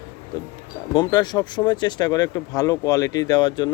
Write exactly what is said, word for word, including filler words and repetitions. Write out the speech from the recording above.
তো ঘোমটা সবসময় চেষ্টা করে একটু ভালো কোয়ালিটি দেওয়ার জন্য।